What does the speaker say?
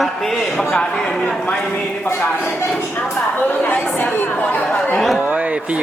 นี่ประกาศนี่ไม่มีนี่ประกาศ ได้สี่คน โอ้ยพี่